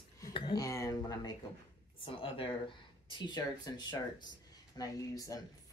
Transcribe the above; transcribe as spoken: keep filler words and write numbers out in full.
Okay. And when I make a, some other t-shirts and shirts, and I use a